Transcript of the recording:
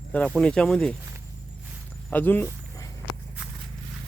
तर आपण याच्यामध्ये अजून.